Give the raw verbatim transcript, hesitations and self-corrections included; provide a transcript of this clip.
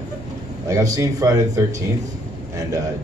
Like, I've seen Friday the thirteenth and uh,